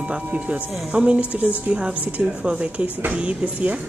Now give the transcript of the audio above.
Number of pupils. How many students do you have sitting for the KCPE this year?